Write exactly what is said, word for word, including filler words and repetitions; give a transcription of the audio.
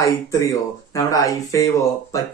I ത്രീയോ നമ്മുടെ I ഫൈവോ.